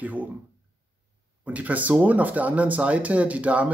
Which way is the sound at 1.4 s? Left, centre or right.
Right.